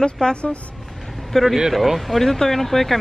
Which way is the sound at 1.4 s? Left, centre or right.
Centre.